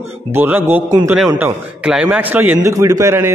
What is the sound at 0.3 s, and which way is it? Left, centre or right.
A man's voice, centre.